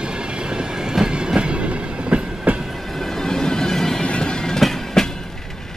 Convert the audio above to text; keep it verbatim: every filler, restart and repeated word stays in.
(no speech)